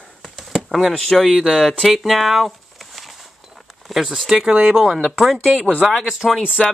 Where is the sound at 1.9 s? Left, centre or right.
Centre.